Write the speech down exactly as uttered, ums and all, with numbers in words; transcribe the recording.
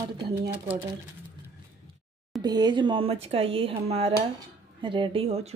और धनिया पाउडर। भेज मोमोज का ये हमारा रेडी हो चुका।